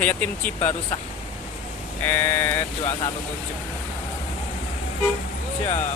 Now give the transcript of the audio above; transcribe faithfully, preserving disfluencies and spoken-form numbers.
Jaya Tim Cibarusah E dua satu tujuh. Siap.